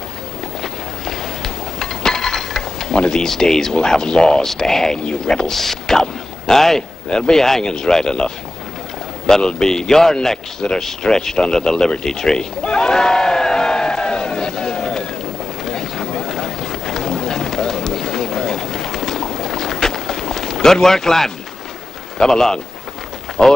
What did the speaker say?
One of these days we'll have laws to hang you rebel scum. Aye, there'll be hangings right enough. But it'll be your necks that are stretched under the Liberty Tree. Good work, lad. Come along.